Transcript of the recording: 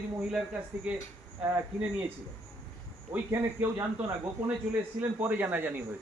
মহিলার কাছ থেকে কিনে নিয়েছিলেন, ওইখানে কেউ জানতো না, গোপনে চলে এসেছিলেন, পরে জানাজানি হয়েছে।